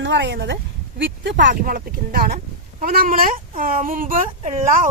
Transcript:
എന്ന് പറയുന്നത് വിത്ത് പാകി മുളപ്പിക്കുന്നതാണ്. അപ്പൊ നമ്മള് മുമ്പ് ഉള്ള